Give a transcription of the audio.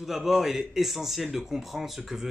Tout d'abord, il est essentiel de comprendre ce que veut